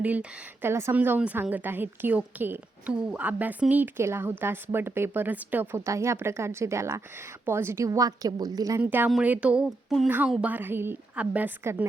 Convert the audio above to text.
वडील त्याला समजावून सांगत आहेत की ओके, तू अभ्यास नीट केला होतास, बट पेपरच टफ होता, ह्या प्रकारचे त्याला पॉझिटिव्ह वाक्य बोलतील आणि त्यामुळे तो पुन्हा उभा राहील अभ्यास करण्यास.